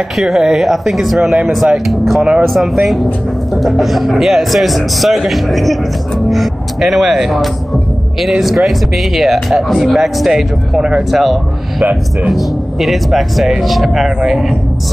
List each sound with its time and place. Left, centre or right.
0.2 s speech: centre
11.8 s a man's voice: centre
12.3 s speech: centre